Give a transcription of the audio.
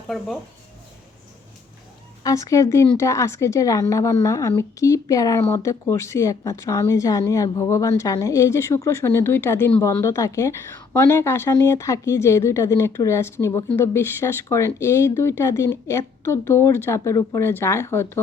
করব। আজকের দিনটা, আজকে যে রান্না বান্না আমি কি প্যারার মধ্যে করছি একমাত্র আমি জানি আর ভগবান জানে। এই যে শুক্র শনি দুইটা দিন বন্ধ থাকে, অনেক আশা নিয়ে থাকি যে এই দুইটা দিন একটু রেস্ট নিব, কিন্তু বিশ্বাস করেন এই দুইটা দিন এত দৌড় চাপের উপরে যায়, হয়তো।